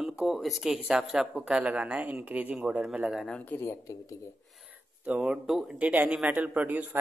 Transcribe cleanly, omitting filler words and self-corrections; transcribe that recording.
उनको इसके हिसाब से आपको क्या लगाना है, इंक्रीजिंग ऑर्डर में लगाना है उनकी रिएक्टिविटी के। तो did any metal produce